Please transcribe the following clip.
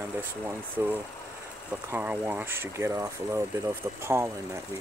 And this one through the car wash to get off a little bit of the pollen that we